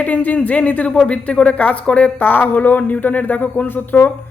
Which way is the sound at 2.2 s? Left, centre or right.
Left.